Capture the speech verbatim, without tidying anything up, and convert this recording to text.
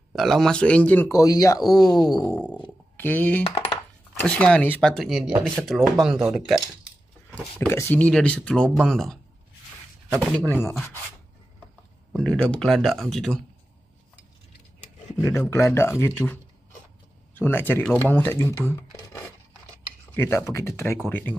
Kalau masuk enjin koyak oh. Okey. Terus sekarang ni sepatutnya dia ada satu lubang tau dekat. Dekat sini dia ada satu lubang tau. Tapi ni kau tengok. Benda dah berkeladak macam tu. Benda dah berkeladak macam tu. So nak cari lubang pun tak jumpa. Okay, tak apa, kita try korek tengok.